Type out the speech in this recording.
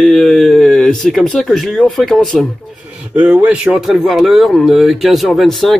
Et c'est comme ça que je l'ai eu en fréquence. Ouais, je suis en train de voir l'heure, 15h25.